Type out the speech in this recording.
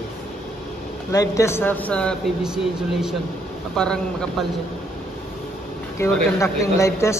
Live test sa PVC insulation. Parang makapal siya. Okay, we're conducting live test.